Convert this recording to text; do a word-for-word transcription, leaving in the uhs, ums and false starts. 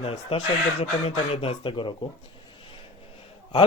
Jest starsza, jak dobrze pamiętam, jedna jest z tego roku. Ale